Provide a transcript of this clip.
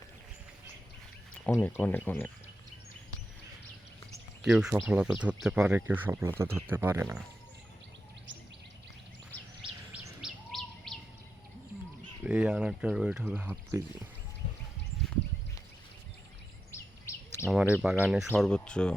অনেক অনেক অনেক। কেউ সফলতা ধরতে পারে, কেউ সফলতা ধরতে পারে না। এই আনারটার ওয়েট হবে হাফ কেজি। আমার এই বাগানে সর্বোচ্চ।